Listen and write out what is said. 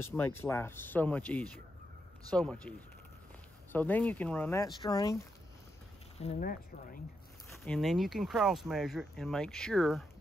This makes life so much easier, so much easier. So then you can run that string and then that string, and then you can cross measure it and make sure.